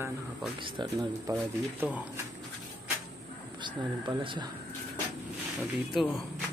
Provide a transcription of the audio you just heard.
Nakapag-start na rin pala dito. Tapos na rin pala siya. O dito.